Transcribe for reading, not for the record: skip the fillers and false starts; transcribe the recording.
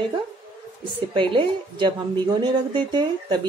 इससे पहले जब हम भिगोने रख देते हैं तभी।